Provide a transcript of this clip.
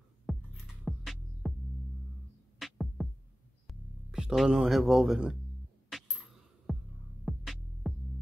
Pistola não, é revólver, né?